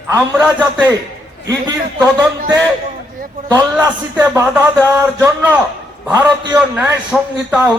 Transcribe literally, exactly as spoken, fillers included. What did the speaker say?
আমরা যাতে ইডির তদন্তে তল্লাশিতে বাধা দেওয়ার জন্য ভারতীয় ন্যায় সংহিতা।